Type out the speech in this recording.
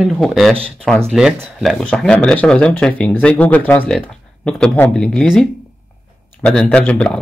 اللي هو إيش؟ Translate language. رح نعمل يا شباب زي ما أنتم شايفين زي Google Translator، نكتب هون بالإنجليزي بعدين نترجم بالعربي.